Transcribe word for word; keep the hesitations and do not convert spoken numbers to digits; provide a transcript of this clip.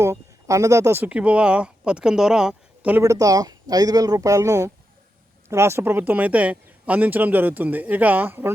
అన్నదాత సుఖీభవ పథకం ద్వారా తొలి విడత ఐదు వేల రూపాయలను రాష్ట్ర ప్రభుత్వం అయితే అందించడం జరుగుతుంది. ఇక.